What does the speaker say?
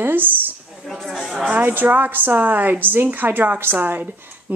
Is hydroxide, zinc hydroxide.